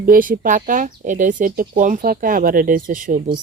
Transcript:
বেশি পাকা, এটা হচ্ছে একটু কম পাকা, আবার এটা হচ্ছে সবুজ।